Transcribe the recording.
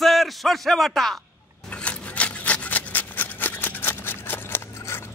সর্ষে বাটা।